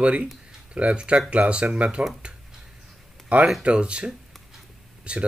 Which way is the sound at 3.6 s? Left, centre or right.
Right.